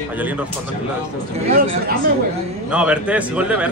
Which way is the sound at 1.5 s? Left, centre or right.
Right.